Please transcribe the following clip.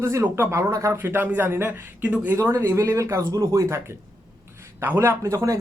লোকটা ভালো না খারাপ সেটা আমি জানি না, কিন্তু এই ধরনের এভেলেবেল কাজগুলো হয়ে থাকে। তাহলে আপনি যখন এক